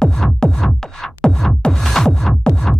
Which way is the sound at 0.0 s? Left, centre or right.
Centre.